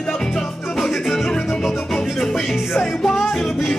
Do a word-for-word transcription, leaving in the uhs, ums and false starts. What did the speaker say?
Up, jump the boogie to the rhythm of the boogie the beat. Say what? It'll be.